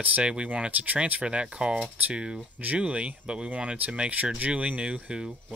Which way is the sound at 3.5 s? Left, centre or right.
Right.